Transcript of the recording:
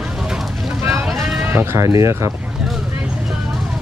ร้านขายเนื้อครับ